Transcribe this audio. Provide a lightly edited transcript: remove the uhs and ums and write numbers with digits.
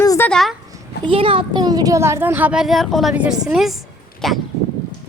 Da yeni attığım videolardan haberdar olabilirsiniz. Gel.